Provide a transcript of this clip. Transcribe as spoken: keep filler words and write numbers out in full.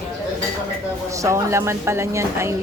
So, ang laman pala niyan ay